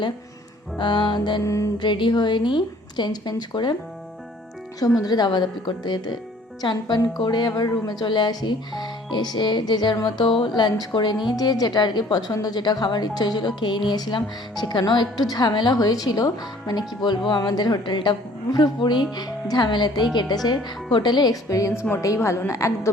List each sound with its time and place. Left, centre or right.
0.8 s speech: left
1.4 s speech: left
1.8 s speech: left
4.9 s speech: left
12.3 s speech: left
20.1 s speech: left
21.5 s speech: left
22.0 s speech: left